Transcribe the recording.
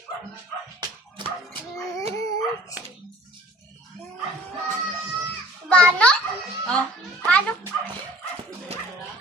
Paano? Oh. Paano?